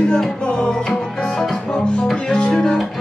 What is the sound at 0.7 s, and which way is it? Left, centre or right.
Music, centre.